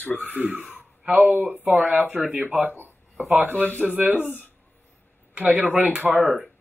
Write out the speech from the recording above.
Worth of food. How far after the apocalypse is this? Can I get a running car?